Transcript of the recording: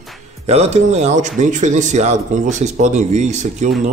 Ela tem um layout bem diferenciado, como vocês podem ver, isso aqui eu não